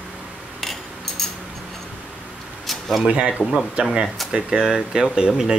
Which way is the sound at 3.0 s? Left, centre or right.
Right.